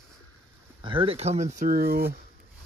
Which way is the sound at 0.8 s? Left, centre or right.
Centre.